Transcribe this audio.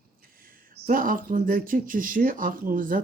Ve aklındaki kişi aklınıza.